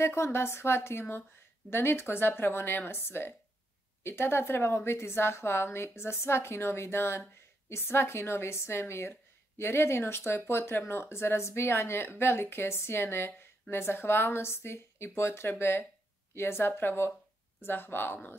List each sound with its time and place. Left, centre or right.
0.0 s speech: left